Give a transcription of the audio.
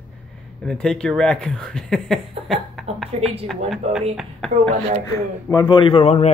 And then take your raccoon. I'll trade you one pony for one raccoon. One pony for one raccoon.